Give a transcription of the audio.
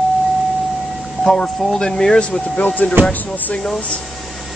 Power fold-in mirrors with the built-in directional signals.